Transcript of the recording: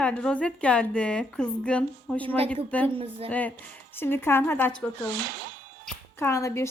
Geldi, rozet geldi. Kızgın. Hoşuma gitti. Kıpkırmızı. Evet. Şimdi Kaan, hadi aç bakalım. Kaan'a bir